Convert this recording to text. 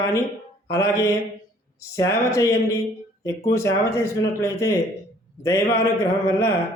కానీ అలాగే సేవ చేయండి. ఎక్కువ సేవ చేసుకున్నట్లయితే దైవానుగ్రహం వల్ల.